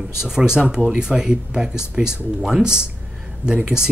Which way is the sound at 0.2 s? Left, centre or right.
Centre.